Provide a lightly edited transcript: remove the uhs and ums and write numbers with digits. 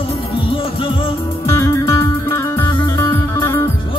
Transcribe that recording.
Bulatan.